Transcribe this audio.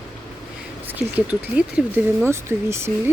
Скільки тут літрів? 98 літрів.